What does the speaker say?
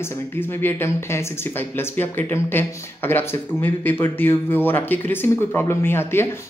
70s में भी attempt है, 65 प्लस भी आपके अटेम्प्ट है, अगर आप सिर्फ 2 में भी पेपर दिए हुए हो और आपकी एक्यूरेसी में कोई प्रॉब्लम नहीं आती है।